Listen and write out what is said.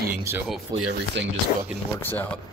So hopefully everything just fucking works out.